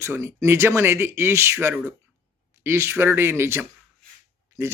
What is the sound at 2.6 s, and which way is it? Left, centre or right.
Speech, right.